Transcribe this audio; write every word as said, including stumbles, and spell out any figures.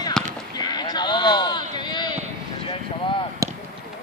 Buena, Lolo. Bien, chaval.